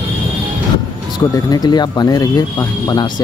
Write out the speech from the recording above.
इसको देखने के लिए आप बने रहिए बनारसी।